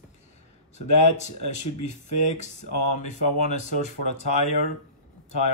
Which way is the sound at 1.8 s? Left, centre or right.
Left.